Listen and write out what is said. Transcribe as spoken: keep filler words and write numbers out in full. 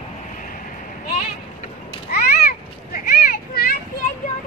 Eh. Ah, maaf, mati aja.